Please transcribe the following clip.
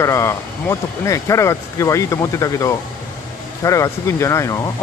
から、もっとね、キャラがつけばいいと思ってたけど、キャラがつくんじゃないの？